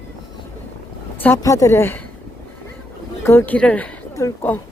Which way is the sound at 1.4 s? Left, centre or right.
Left.